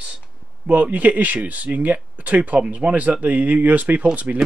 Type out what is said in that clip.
Well, you get issues. You can get two problems. One is that the USB ports will be